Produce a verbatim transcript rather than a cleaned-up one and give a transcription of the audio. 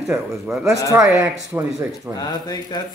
That was what. Let's try Acts twenty-six twenty. I think that's.